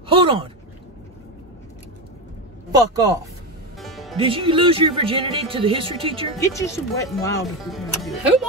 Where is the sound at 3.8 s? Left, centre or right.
Centre.